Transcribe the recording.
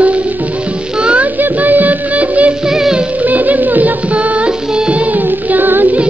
आज बलम जिसे मेरी मुलाकात है, चांदनी।